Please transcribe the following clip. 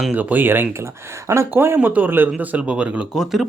அங்கே போய் இறங்கிக்கலாம். ஆனால் கோயம்புத்தூர்லேருந்து செல்பவர்களுக்கோ